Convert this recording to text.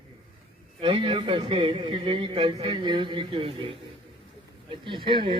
काही लोक असे आहेत की ज्यांनी कालच्या निवडणुकीमध्ये अतिशय.